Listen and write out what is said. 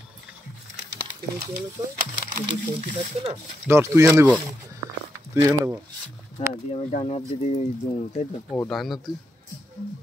ধর তুই এনে দিব, তুই এনে দেবো। হ্যাঁ, দিয়ে আমি ডান হাত দিয়ে দেবো, তাই তো? ও ডান হাত।